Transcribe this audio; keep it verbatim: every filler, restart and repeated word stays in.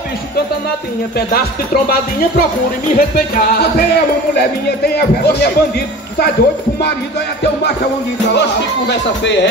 Bicho canta nadinha, pedaço de trombadinha, procure me respeitar. Você é uma mulher minha, tem a vergonha, bandido. Tá doido pro marido, olha teu macho onde tá. Oxi, conversa feia.